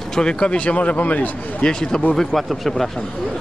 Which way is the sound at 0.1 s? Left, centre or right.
Left.